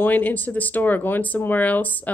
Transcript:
Going into the store, going somewhere else.